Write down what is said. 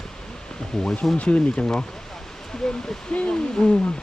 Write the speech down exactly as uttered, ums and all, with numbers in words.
โอ้โห ชุ่มชื่นดีจังเนาะ เย็นสดชื่น อืม